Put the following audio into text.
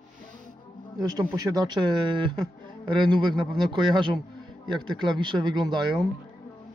Zresztą posiadacze Renówek na pewno kojarzą, jak te klawisze wyglądają.